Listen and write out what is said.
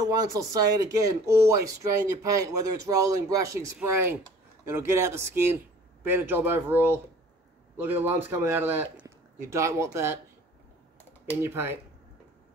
Once, I'll say it again, always strain your paint, whether it's rolling, brushing, spraying. It'll get out the skin. Better job overall. Look at the lumps coming out of that. You don't want that in your paint.